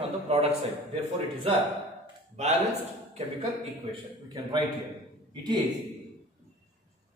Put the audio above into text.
On the product side. Therefore, it is a balanced chemical equation. We can write here. It is.